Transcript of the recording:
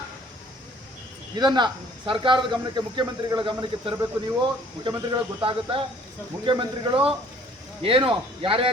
ಇದನ್ನ ಸರ್ಕಾರದ ಗಮನಕ್ಕೆ, ಮುಖ್ಯಮಂತ್ರಿಗಳ ಗಮನಕ್ಕೆ ತರಬೇಕು ನೀವು. ಮುಖ್ಯಮಂತ್ರಿಗಳಿಗೆ ಗೊತ್ತಾಗುತ್ತೆ. ಮುಖ್ಯಮಂತ್ರಿಗಳು ಏನು ಯಾರ್ಯಾರು.